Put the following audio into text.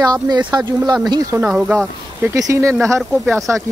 आपने ऐसा जुमला नहीं सुना होगा कि किसी ने नहर को प्यासा किया।